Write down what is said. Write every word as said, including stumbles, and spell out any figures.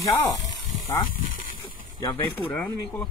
Já, ó, tá? Já vem furando e vem colocando.